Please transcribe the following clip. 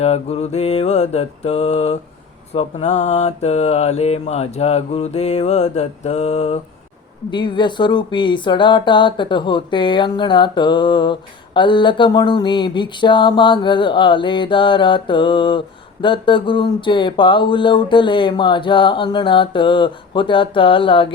गुरुदेव दत्त, स्वप्नात आले माझ्या गुरुदेव दत्त. दिव्य स्वरूपी सडा टाकत होते अंगणात, अल्लक म्हणून भिक्षा मागत आले दारात. दत्तगुरूंचे पाऊल उठले माझ्या अंगणात, होत्याचा लागे.